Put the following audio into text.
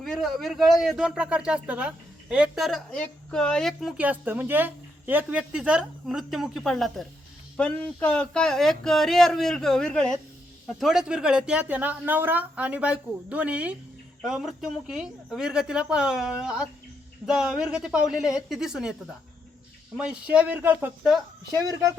विरगळ हे दोन प्रकारचे असतात हा. एक तर एकमुखी असतं, म्हणजे एक व्यक्ती जर मृत्युमुखी पडला तर. पण काय एक रेअर विरगळ आहेत, थोडेच विरगळ आहेत, त्यात आहे ना नवरा आणि बायको दोन्ही मृत्युमुखी वीरगतीला वीरगती पावलेले आहेत ते दिसून येतात. मग शे विरगळ, फक्त शे विरगळ.